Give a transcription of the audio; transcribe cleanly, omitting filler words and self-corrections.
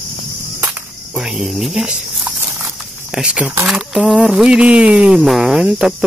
Wah, ini guys, eskavator. Widih, mantap.